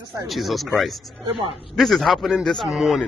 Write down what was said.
Jesus Christ. This is happening this morning.